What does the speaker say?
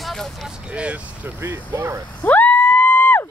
Is to beat Boris. Woo!